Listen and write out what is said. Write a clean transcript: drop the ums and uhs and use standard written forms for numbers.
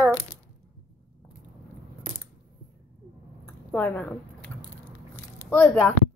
Watermelon. We'll be back.